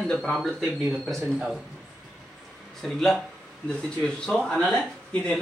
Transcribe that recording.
இந்த ப்ராப்ளத்தை இப்படி ரெப்ரசன்ட் ஆகும், சரிங்களா? இந்த சுச்சுவேஷன். ஸோ அதனால் இது என்ன?